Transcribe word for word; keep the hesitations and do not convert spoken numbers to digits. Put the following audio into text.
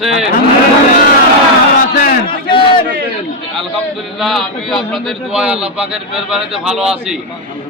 আলহামদুলিল্লাহ, আমি আপনাদের দোয়ায় আল্লাহ পাকের মেহরবানিতে ভালো আছি।